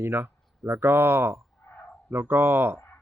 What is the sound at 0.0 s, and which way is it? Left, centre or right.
Speech, right.